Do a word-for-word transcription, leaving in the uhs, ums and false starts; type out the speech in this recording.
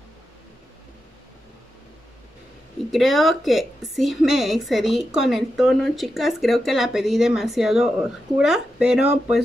Y creo que sí me excedí con el tono, chicas. Creo que la pedí demasiado oscura, pero pues.